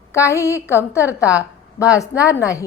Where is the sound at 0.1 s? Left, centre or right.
Centre.